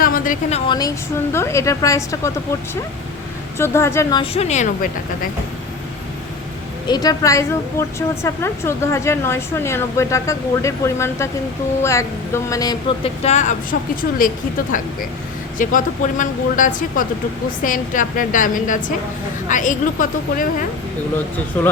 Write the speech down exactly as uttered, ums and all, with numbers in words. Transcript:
আমাদের এখানে অনেক সুন্দর। এটার প্রাইসটা কত পড়ছে? চোদ্দো হাজার নয়শো নিরানব্বই টাকা। দেখেন, এটার প্রাইসও পড়ছে হচ্ছে আপনার চোদ্দো হাজার নয়শো নিরানব্বই টাকা। গোল্ডের পরিমাণটা কিন্তু একদম মানে প্রত্যেকটা সব কিছু লিখিত থাকবে যে কত পরিমাণ গোল্ড আছে, কতটুকু সেন্ট আপনার ডায়মন্ড আছে। আর এগুলো কত করে ভাইয়া? এগুলো হচ্ছে ষোলো।